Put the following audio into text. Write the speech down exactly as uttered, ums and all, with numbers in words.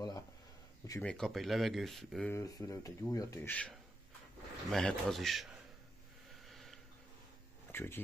Alá. Úgyhogy még kap egy levegőszűrőt, egy újat, és mehet az is. Úgyhogy.